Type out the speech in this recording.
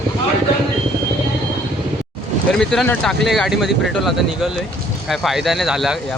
तर मित्रांनो, टाकले गाडीमध्ये पेट्रोल, आता निघालोय. काय फायदा नाही झाला या.